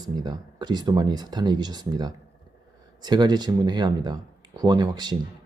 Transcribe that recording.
그리스도만이 사탄을 이기셨습니다. 세 가지 질문을 해야 합니다. 구원의 확신,